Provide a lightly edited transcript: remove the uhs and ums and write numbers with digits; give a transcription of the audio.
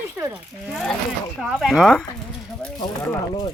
হ্যাঁ।